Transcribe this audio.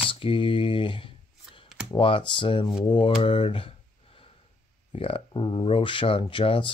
Ski, Watson, Ward. We got Roschon Johnson.